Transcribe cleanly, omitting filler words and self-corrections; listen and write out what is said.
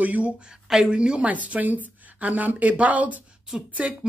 You, I renew my strength and I'm about to take.